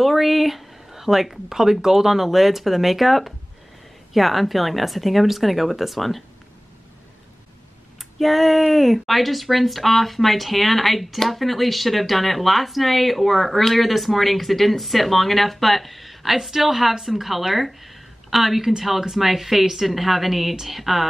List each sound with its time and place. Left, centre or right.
0.0 s speech: centre
8.2 s a woman's voice: centre